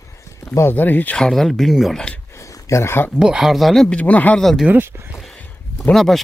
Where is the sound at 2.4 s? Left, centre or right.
Left.